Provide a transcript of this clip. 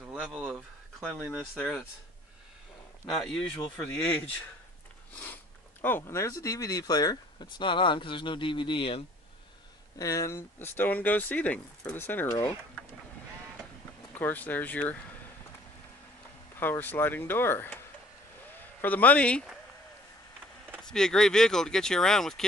A level of cleanliness there that's not usual for the age. Oh, and there's a DVD player. It's not on because there's no DVD in. And the Stow 'n Go seating for the center row. Of course, there's your power sliding door. For the money, this would be a great vehicle to get you around with kids.